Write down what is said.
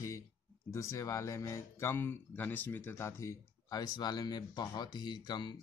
थी, दूसरे वाले में कम घनिष्ठ मित्रता थी और इस वाले में बहुत ही कम।